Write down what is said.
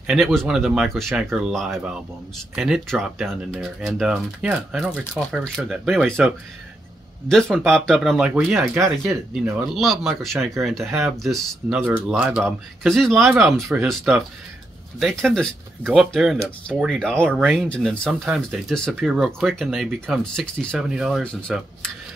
And it was one of the Michael Schenker live albums, and it dropped down in there. And yeah, I don't recall if I ever showed that. But anyway, so this one popped up, and I'm like, well, yeah, I got to get it. You know, I love Michael Schenker, and to have this another live album, because these live albums for his stuff, they tend to go up there in the $40 range, and then sometimes they disappear real quick, and they become $60, $70. And so